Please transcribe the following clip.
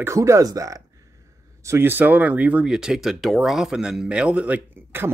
Like, who does that? So you sell it on Reverb, you take the door off and then mail it? Like, come